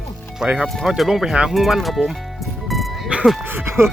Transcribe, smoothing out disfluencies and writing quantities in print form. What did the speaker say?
ไปครับเขาจะลงไปหาหูมันครับผม